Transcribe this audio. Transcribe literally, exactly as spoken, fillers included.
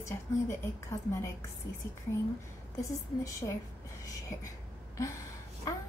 It's definitely the I T Cosmetics C C Cream. This is in the share, share. Ah.